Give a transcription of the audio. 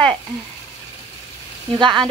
You got